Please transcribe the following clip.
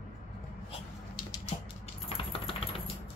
(no speech)